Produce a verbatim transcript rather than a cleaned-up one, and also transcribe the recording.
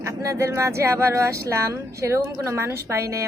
আপনাদের মাঝে আবারও আসলাম, সেরকম কোনো মানুষ পাই নাই।